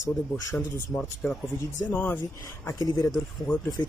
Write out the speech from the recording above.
Debochando dos mortos pela Covid-19, aquele vereador que concorreu prefeito.